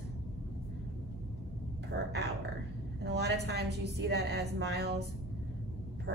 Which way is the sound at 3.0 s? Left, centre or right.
Right.